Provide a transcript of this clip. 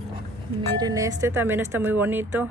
Miren, este también está muy bonito.